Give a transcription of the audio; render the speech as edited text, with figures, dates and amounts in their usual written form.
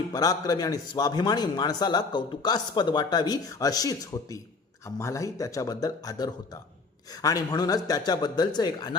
पराक्रमी आणि स्वाभिमानी माणसाला कौतुकास्पद वाटावी अशीच होती. आम्हालाही त्याच्याबद्दल आदर होता आणि म्हणूनच त्याच्याबद्दलचं एक.